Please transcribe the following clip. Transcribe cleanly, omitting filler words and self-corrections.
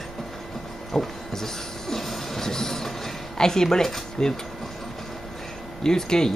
Oh, is this... What's this? I see a bullet. Use key.